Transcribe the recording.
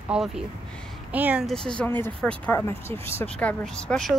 All of you. And this is only the first part of my 50 subscribers special.